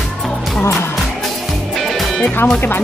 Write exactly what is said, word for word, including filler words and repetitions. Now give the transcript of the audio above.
아, 다 먹을 게 많.